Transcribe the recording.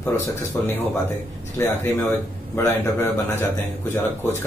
पर वो सक्सेसफुल नहीं हो पाते। इसलिए आखिरी में वो एक बड़ा एंटरप्रेन्योर बनना चाहते हैं, कुछ अलग खोज।